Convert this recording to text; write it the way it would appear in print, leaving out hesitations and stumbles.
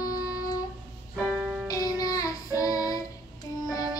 And I said, Romeo.